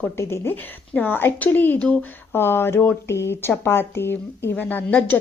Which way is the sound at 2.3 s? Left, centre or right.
Left.